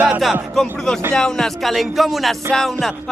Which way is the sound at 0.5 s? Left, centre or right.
Centre.